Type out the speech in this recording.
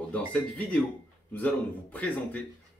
Dans cette vidéo, nous allons vous présenter